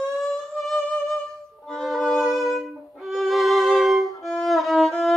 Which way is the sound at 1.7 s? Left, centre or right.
Centre.